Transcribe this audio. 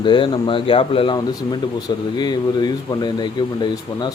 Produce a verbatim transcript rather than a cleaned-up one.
வந்து நம்ம கேப்லலாம் வந்து சிமெண்ட் பூசுறதுக்கு இவர் யூஸ் பண்ணுற இந்த எக்யூப்மெண்ட்டை யூஸ் பண்ணால்.